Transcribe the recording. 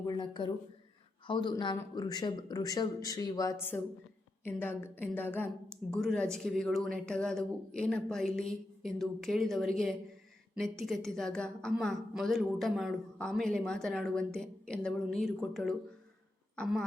ಮುಗುಳ್ನಕ್ಕರು. ಹೌದು, ನಾನು ಋಷಭ್, ಋಷಭ್ ಶ್ರೀವಾತ್ಸವ್ ಎಂದಾಗ ಗುರುರಾಜ್ ಕಿವಿಗಳು ನೆಟ್ಟಗಾದವು. ಏನಪ್ಪಾ ಇಲ್ಲಿ ಎಂದು ಕೇಳಿದವರಿಗೆ ನೆತ್ತಿಗತ್ತಿದಾಗ, ಅಮ್ಮ ಮೊದಲು ಊಟ ಮಾಡು, ಆಮೇಲೆ ಮಾತನಾಡುವಂತೆ ಎಂದವಳು ನೀರು ಕೊಟ್ಟಳು. ಅಮ್ಮ.